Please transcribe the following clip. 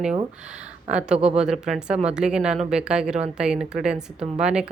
ನೀವು ತೊಗೋಬೋದ್ರಿ ಫ್ರೆಂಡ್ಸ. ಮೊದಲಿಗೆ ನಾನು ಬೇಕಾಗಿರುವಂಥ ಇಂಗ್ರೀಡಿಯೆಂಟ್ಸ್ ತುಂಬಾ.